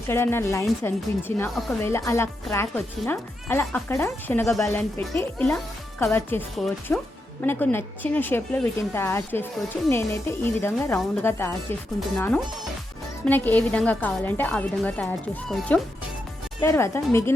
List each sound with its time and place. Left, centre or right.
0.1 s speech: centre